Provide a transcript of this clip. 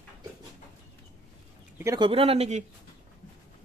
Iki rego piro niki?